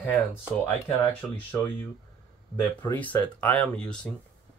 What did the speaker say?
Hand, so I can actually show you the preset I am using.